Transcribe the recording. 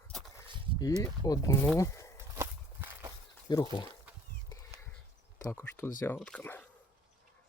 І одну іргу. Також тут з ягодками.